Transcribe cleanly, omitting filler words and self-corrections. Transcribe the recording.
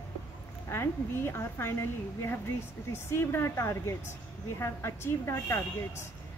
And we are finally, we have received our targets, we have achieved our targets.